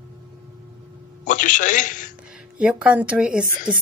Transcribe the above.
What you say? Your country is